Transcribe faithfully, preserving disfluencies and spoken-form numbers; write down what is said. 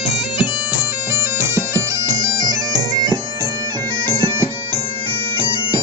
(no speech)